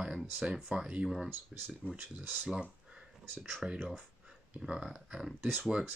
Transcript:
Fighting the same fight he wants, which is a slug. It's a trade-off, you know, and this works.